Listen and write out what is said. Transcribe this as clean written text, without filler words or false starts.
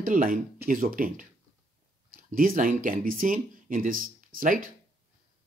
Line is obtained. These line can be seen in this slide.